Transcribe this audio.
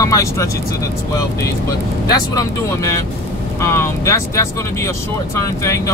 I might stretch it to the 12 days, but that's what I'm doing, man. That's going to be a short-term thing, though.